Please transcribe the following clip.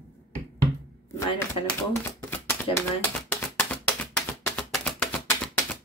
Nine of Pentacles, Gemini.